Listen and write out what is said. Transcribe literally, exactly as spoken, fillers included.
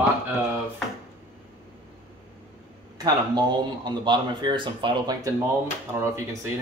Lot of kind of mulm on the bottom of here, some phytoplankton mulm. I don't know if you can see it.